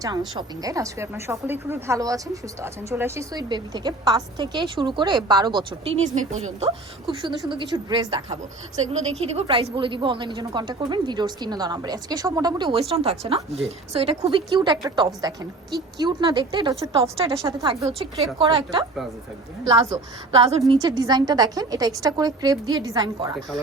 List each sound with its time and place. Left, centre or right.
0.3 s speech: centre